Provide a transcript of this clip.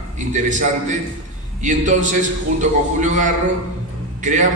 Interesante. Y entonces, junto con Julio Garro, creamos.